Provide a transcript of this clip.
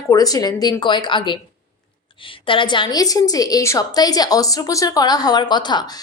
করেছিলেন দিন কয়েক আগে। তারা জানিয়েছেন যে এই সপ্তাহে যে অস্ত্রোপচার করা হওয়ার কথা।